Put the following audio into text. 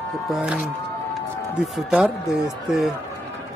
Que puedan disfrutar de este.